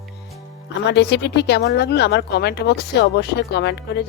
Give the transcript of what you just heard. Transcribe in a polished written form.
আমার রেসিপিটি কেমন লাগলো আমার কমেন্ট বক্সে অবশ্যই কমেন্ট করে।